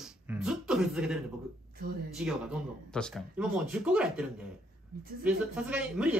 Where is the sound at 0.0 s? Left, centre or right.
Centre.